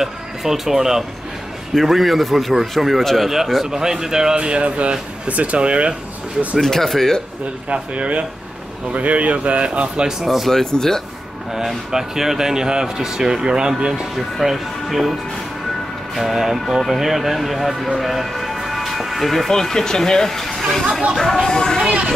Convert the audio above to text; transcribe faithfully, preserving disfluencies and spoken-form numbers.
The full tour now. You can bring me on the full tour. Show me what you have. Yeah. Yeah. So behind you there, Ali, you have uh, the sit-down area. So this little cafe, yeah. The little cafe area. Over here you have uh, off license. Off license, yeah. Um, back here then you have just your, your ambient, your fresh, chilled. Um, over here then you have your uh, you have your full kitchen here.